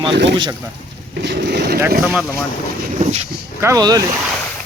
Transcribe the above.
माल बघू शकता, ट्रॅक्टर मधला माल. काय भाव झाले?